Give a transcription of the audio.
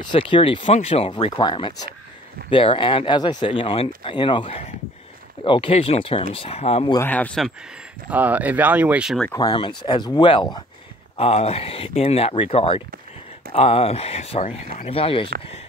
Security functional requirements there. And as I said, in occasional terms, we'll have some evaluation requirements as well in that regard. Sorry, not evaluation.